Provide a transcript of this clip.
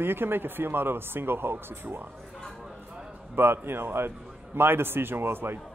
You can make a film out of a single hoax if you want. But, you know, my decision was like,